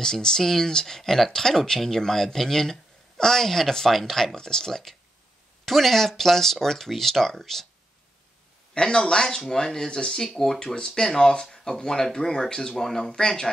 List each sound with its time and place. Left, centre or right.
0.0 s speech: centre
5.7 s speech: centre
8.7 s speech: left
12.7 s speech: centre